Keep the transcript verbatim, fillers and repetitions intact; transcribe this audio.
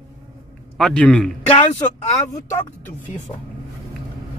What do you mean? Cancel. I've talked to FIFA.